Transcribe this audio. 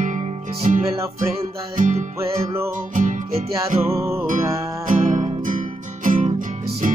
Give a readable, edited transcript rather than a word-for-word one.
Recibe la ofrenda de tu pueblo que te adora. Recibe.